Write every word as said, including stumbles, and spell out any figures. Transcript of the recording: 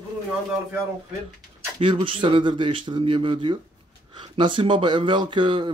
Bruno, anderhalf jaar ongeveer. Bir buçuk senedir değiştirdim yemi diyor. Nasim Baba, en welke.